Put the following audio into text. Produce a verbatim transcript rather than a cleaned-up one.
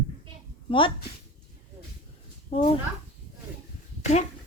หมด โอ้ แม็ก.